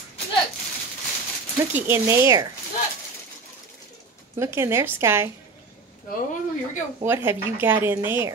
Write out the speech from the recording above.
Look. Looky in there. Look. Look in there, Sky. Oh, here we go. What have you got in there?